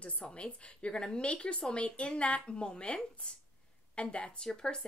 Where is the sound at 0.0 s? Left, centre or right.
Left.